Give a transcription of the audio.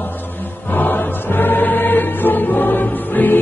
Gott Rettung und Frieden.